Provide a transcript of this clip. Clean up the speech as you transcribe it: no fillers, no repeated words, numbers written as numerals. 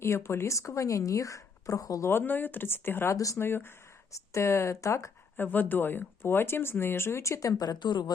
І ополіскування ніг прохолодною 30-градусною, так, водою, потім знижуючи температуру.